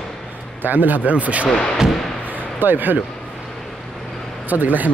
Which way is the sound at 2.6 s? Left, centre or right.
Right.